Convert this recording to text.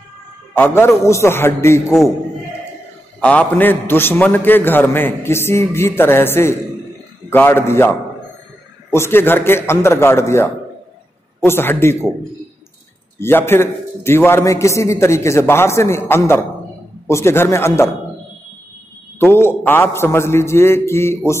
अगर उस हड्डी को आपने दुश्मन के घर में किसी भी तरह से गाड़ दिया, उसके घर के अंदर गाड़ दिया उस हड्डी को, या फिर दीवार में किसी भी तरीके से, बाहर से नहीं, अंदर, उसके घर में अंदर, तो आप समझ लीजिए कि उस